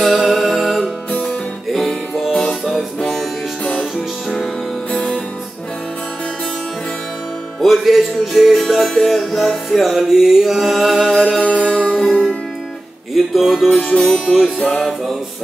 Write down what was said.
Em vossas mãos está a justiça. Pois eis que os reis da terra se aliaram e todos juntos avançaram.